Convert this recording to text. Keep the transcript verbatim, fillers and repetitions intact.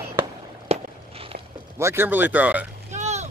Let Kimberly throw it. No.